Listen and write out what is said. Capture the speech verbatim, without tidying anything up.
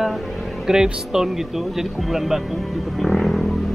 Gravestone gitu, jadi kuburan batu di tebing.